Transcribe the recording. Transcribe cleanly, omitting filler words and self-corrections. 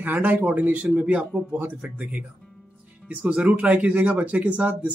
Hand eye coordination में भी आपको बहुत इफेक्ट दिखेगा। इसको जरूर ट्राई कीजिएगा बच्चे के साथ।